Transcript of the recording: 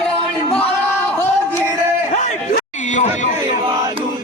મારા હોજી રે.